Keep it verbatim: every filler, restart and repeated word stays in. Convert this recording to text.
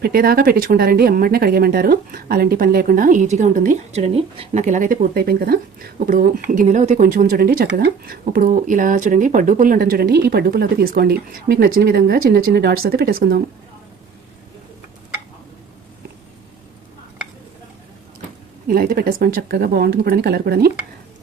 పెట్టేదాకా పెట్టించుకుంటారండి, ఎమ్మటనే కడిగేయమంటారు. అలాంటి పని లేకుండా ఈజీగా ఉంటుంది. చూడండి, నాకు ఎలాగైతే పూర్తి అయిపోయింది కదా. ఇప్పుడు గిన్నెలో అయితే కొంచెం చూడండి చక్కగా. ఇప్పుడు ఇలా చూడండి, పడ్డు పుల్లు ఉంటుంది చూడండి, ఈ పడ్డు పుల్లు అయితే తీసుకోండి. మీకు నచ్చిన విధంగా చిన్న చిన్న డాట్స్ అయితే పెట్టేసుకుందాం. ఇలా అయితే పెట్టేసుకోండి, చక్కగా బాగుంటుంది కూడా కలర్ కూడా.